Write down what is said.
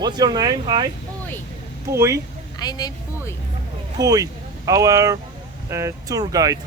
What's your name? Hi? Pui. Pui. I name Pui. Pui, our tour guide.